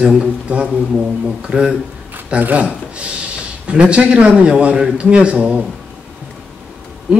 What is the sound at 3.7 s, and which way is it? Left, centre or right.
Speech, right.